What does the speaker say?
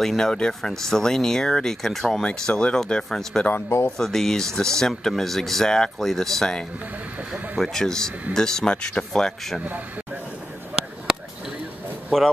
No difference. The linearity control makes a little difference, but on both of these the symptom is exactly the same, which is this much deflection. What I